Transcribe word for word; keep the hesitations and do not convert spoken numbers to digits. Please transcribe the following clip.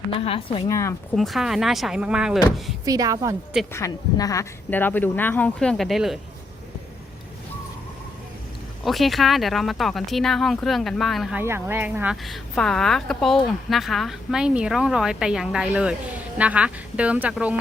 นะคะ สวยงามคุ้มค่าน่าใช้มากๆเลย ฟรีดาวน์ผ่อน เจ็ดพัน นะคะ เดี๋ยวเราไปดูหน้าห้องเครื่องกันได้เลย โอเคค่ะ เดี๋ยวเรามาต่อกันที่หน้าห้องเครื่องกันบ้างนะคะ อย่างแรกนะคะ ฝากระโปรงนะคะ ไม่มีร่องรอยแต่อย่างใดเลยนะคะ เดิมจากโรง